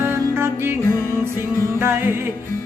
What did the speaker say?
ญรักยิ่งสิ่งใด